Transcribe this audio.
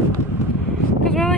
Because we only